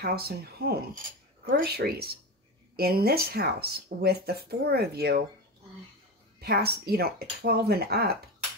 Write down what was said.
House and home. Groceries in this house with the four of you past, 12 and up.